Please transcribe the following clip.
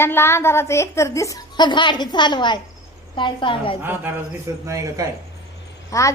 त्यांना अंधाराचं एकतर दिस गाडी चालवाय, काय सांगायचं. अंधाराच दिसत नाही का काय? आज.